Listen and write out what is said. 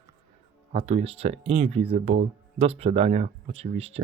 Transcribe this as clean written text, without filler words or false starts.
A tu jeszcze Invisible do sprzedania oczywiście.